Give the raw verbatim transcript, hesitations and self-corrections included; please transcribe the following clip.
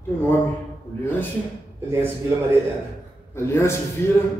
Teu nome, Aliança? Aliança Vila Maria Helena. Aliança Vila.